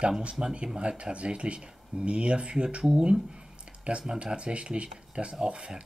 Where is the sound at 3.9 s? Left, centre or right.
Right.